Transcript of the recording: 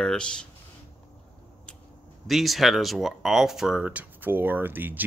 These headers were offered for the